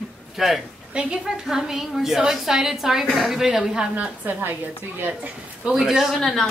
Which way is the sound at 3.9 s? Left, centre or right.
Right.